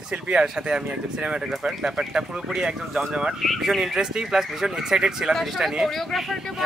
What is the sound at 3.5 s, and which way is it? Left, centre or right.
Speech, centre.